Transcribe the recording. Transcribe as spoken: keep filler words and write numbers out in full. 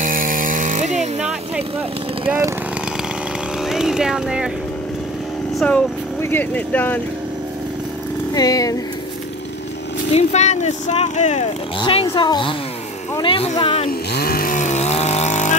It did not take much to go. He's down there. So we're getting it done. And you can find this uh, chainsaw on Amazon.